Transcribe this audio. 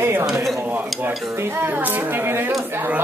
On it.